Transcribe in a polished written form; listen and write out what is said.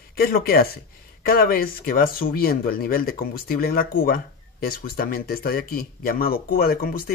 ¿Qué es lo que hace? Cada vez que va subiendo el nivel de combustible en la cuba, es justamente esta de aquí, llamado cuba de combustible.